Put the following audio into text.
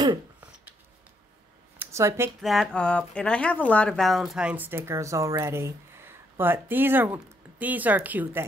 So I picked that up, and I have a lot of Valentine stickers already, but these are cute that